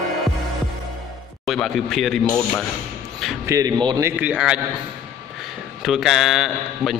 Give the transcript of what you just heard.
មួយបាទគឺ Peer Remote បាទ Peer Remote នេះគឺអាចធ្វើការបញ្